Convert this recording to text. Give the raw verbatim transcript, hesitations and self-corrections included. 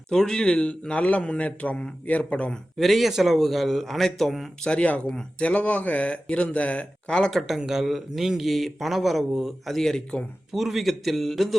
தொழிலில் நல்ல முன்னேற்றம் ஏற்படும். விரய செலவுகள் அனைத்தும் சரியாகும். செலவாக இருந்த காலகட்டங்கள் நீங்கி பணவரவு அதிகரிக்கும். பூர்வீகத்தில் இருந்து.